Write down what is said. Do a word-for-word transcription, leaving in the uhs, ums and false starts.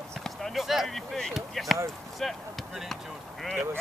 Stand up, move your feet. Yes. No. Set. Brilliant, George. Good.